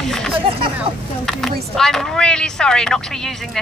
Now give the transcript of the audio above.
I'm really sorry not to be using this.